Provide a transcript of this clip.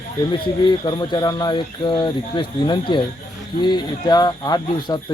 MSEB कर्मचाऱ्यांना एक request, विनंती आहे की येत्या 8 दिवसात.